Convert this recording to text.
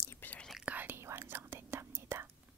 입술 색깔이 완성된답니다.